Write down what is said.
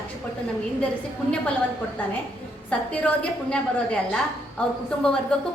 ಲಕ್ಷ ಪಟ್ಟು ನಮ್ಗೆ ಹಿಂದಿರಿಸಿ ಪುಣ್ಯ ಫಲವನ್ನು ಕೊಡ್ತಾನೆ. ಸತ್ತಿರೋರಿಗೆ ಪುಣ್ಯ ಬರೋದೇ ಅಲ್ಲ, ಅವ್ರ ಕುಟುಂಬ ವರ್ಗಕ್ಕೂ.